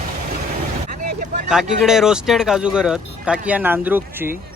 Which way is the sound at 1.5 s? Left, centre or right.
Centre.